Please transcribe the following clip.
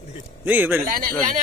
Niki, Bren.